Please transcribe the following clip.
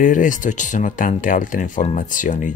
Il resto ci sono tante altre informazioni.